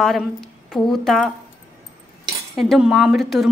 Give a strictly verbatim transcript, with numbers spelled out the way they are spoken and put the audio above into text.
కారం, పూత, ఎంతో మామిడి తురుము.